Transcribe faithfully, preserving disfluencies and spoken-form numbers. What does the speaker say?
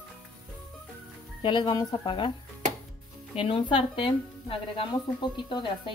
Ya les vamos a apagar. En un sartén agregamos un poquito de aceite.